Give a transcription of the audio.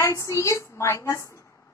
And C is minus C.